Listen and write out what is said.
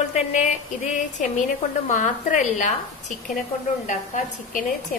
തന്നെ ഇത് ചെമ്മീനെ കൊണ്ട് മാത്രമല്ല, ചിക്കനെ കൊണ്ട് ഉണ്ടാക്കാം. ചിക്കന്.